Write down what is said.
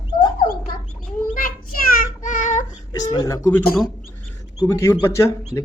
বিসমিল্লাহ, খুবই ছোট, খুবই কিউট বাচ্চা।